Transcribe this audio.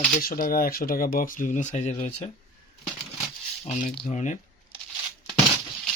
150 টাকা, 100 টাকা বক্স বিভিন্ন সাইজের রয়েছে, অনেক ধরনের।